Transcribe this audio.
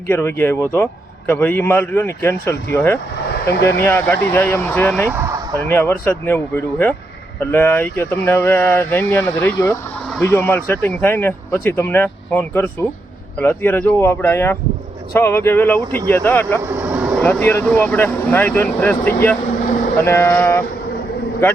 11 વાગે આવ્યો હતો કે ભાઈ એ માલ રહ્યો ને કેન્સલ થયો છે, કેમ કે ત્યાં ગાડી જાય એમ છે નહીં અને ત્યાં વરસાદ ને એવું પડ્યું છે. એટલે એ કે તમને હવે નહીં જ રહી ગયો, બીજો માલ સેટિંગ થાય ને પછી તમને ફોન કરશું. એટલે અત્યારે જુઓ, આપણે અહીંયા 6 વાગે વહેલા ઉઠી ગયા હતા. એટલે અત્યારે જુઓ, આપણે નાહી ધોઈને ફ્રેશ થઈ ગયા અને ગાડી.